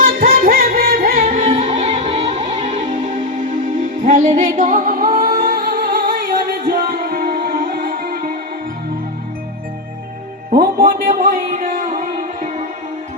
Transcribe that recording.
কথা ভেবে ভেবে ফেলে রে নয়ন জল। ও মনে ময়না।